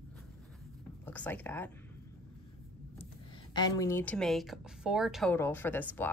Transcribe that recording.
Looks like that. And we need to make 4 total for this block.